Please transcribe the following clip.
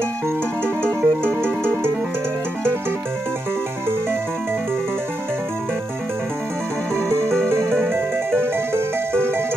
(no speech)